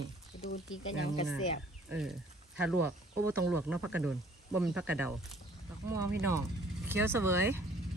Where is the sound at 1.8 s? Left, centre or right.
Centre.